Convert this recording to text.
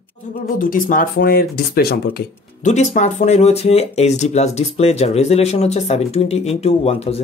কথা বলবো দুটি স্মার্টফোনের ডিসপ্লে সম্পর্কে। দুটি স্মার্টফোনে রয়েছে HD+ display, যার রেজলিউশন হচ্ছে 720 × 1000।